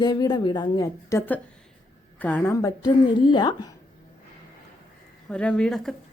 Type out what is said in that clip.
ദേവിയുടെ വീട് അങ്ങ് അറ്റത്ത് കാണാൻ പറ്റുന്നില്ല. ഓരോ വീടൊക്കെ.